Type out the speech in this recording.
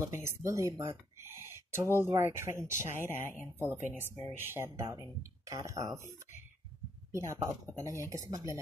Philippines is believed, but to World War III in China and Philippines is very shut down and cut off. Pinapa-off ko talaga yan kasi.